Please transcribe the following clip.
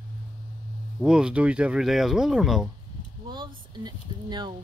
Wolves do it every day as well or no? Wolves, no.